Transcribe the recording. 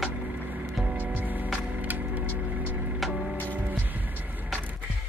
(no speech)